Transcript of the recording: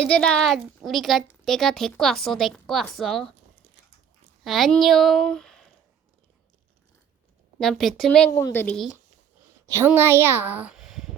얘들아, 내가 데리고 왔어, 데리고 왔어. 안녕. 난 배트맨 곰돌이. 형아야.